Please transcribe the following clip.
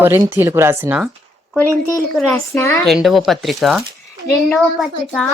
కొరింథీయులకు రాసిన కొరింథీయులకు రాసిన రెండవ పత్రిక రెండవ పత్రిక.